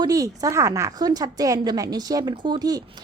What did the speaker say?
ดิสถานะขึ้นชัดเจน The Magician เป็นคู่ที่